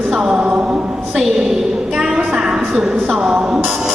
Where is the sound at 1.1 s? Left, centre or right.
Centre.